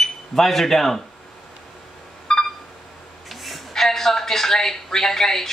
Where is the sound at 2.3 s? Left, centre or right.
Centre.